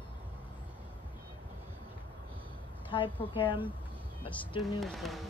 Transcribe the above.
Thai program, but still new, so.